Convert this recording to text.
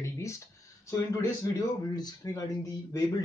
Beast. So in today's video, we will discuss regarding the Weibull